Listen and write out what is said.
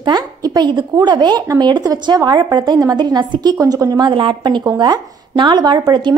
இப்போ இது கூடவே நம்ம எடுத்து வச்ச வாழைப்பழத்தை இந்த மாதிரி நசுக்கி கொஞ்சம் கொஞ்சமாக அதில் ஆட் பண்ணிக்கோங்க. 4 வாழைப்பழத்தையுமே.